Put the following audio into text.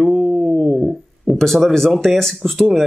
O pessoal da visão tem esse costume, né?